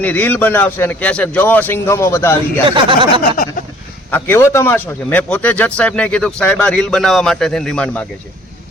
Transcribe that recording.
Reel બનાવશે અને કહેશે, જોવો સિંઘમો બધા આવી ગયા. આ કેવો તમાશો છે? મેં પોતે જજ સાહેબને કીધું કે સાહેબ, આ રીલ બનાવવા માટે થઈને રિમાન્ડ માગે છે.